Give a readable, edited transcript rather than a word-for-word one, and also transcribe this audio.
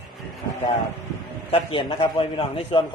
ก็ชัดเจนนะครับพ่อพี่น้องในส่วน